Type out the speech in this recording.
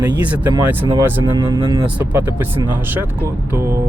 Їздити, мається на увазі не наступати постійно на гашетку, то.